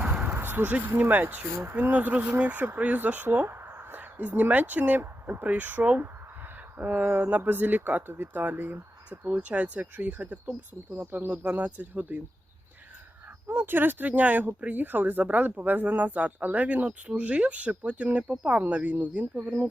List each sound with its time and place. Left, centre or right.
0.0 s a sound: right
0.3 s speech: right
3.4 s speech: right
9.0 s speech: right
10.9 s speech: right
11.5 s speech: right
13.5 s speech: right